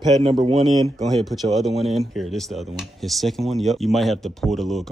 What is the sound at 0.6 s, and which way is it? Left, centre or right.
Speech, centre.